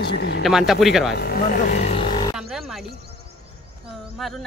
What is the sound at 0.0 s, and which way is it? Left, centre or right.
Speech, left.